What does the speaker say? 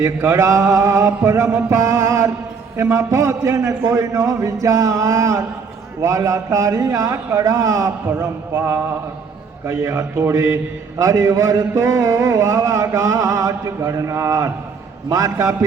એ કળા પરમ પાર, એમાં પહોંચે ને કોઈનો વિચાર. વાલા તારી આ કળા પરંપાર. કહીએ હથોડે અરે વરતો આવા ગાંઠ ઘડનાર. માતા.